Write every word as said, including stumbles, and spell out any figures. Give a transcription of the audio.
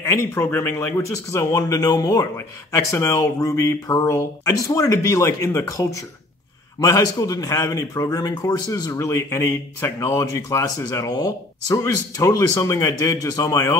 Any programming language just because I wanted to know more, like X M L, Ruby, Perl. I just wanted to be like in the culture. My high school didn't have any programming courses or really any technology classes at all. So it was totally something I did just on my own.